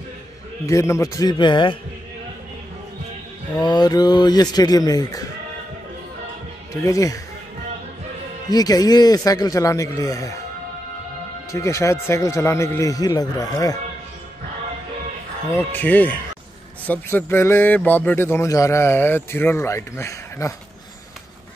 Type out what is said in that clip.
Gate number 3 पे है और ये स्टेडियम है एक, ठीक है जी। ये क्या, ये साइकिल चलाने के लिए है, ठीक है, शायद साइकिल चलाने के लिए ही लग रहा है। ओके, सबसे पहले बाप बेटे दोनों जा रहा है थ्रिल राइड में, है ना।